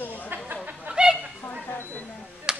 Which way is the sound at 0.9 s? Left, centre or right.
Centre.